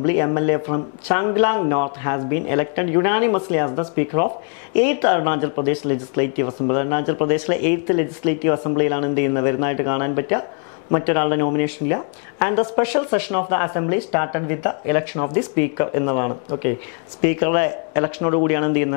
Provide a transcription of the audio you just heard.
MLA from Changlang North has been elected unanimously as the Speaker of 8th Arunachal Pradesh Legislative Assembly. Arunachal പ്രദേശിലെ 8th legislative അസംബ്ലിയിലാണ് എന്ത് ചെയ്യുന്നത് വരുന്നതായിട്ട് കാണാൻ പറ്റുക. മറ്റൊരാളുടെ നോമിനേഷൻ ഇല്ല. And the special session of the assembly started with the election of the speaker എന്നതാണ്. Okay, സ്പീക്കറുടെ ഇലക്ഷനോട് കൂടിയാണ് എന്ത് ചെയ്യുന്നത്?